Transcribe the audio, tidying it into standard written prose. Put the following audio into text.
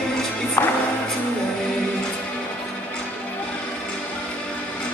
It's not too late.